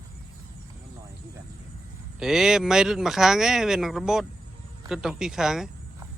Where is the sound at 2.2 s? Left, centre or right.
Centre.